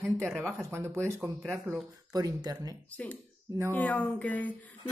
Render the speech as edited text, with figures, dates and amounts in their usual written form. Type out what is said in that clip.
Gente rebajas cuando puedes comprarlo por internet. Sí. No. Y aunque